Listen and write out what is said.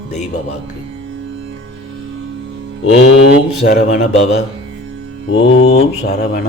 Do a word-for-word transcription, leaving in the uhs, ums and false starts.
தெய்வ வாக்கு. ஓம் சரவண பவ, ஓம் சரவண.